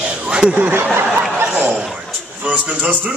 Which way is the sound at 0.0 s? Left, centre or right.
Right.